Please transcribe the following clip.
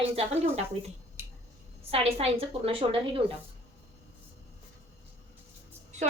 Inch आपण घेऊन टाकू इथे. 6.5 इंच पूर्ण शोल्डर हे घेऊन टाकू.